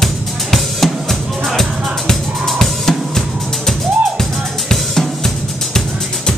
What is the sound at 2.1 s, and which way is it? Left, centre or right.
Music, centre.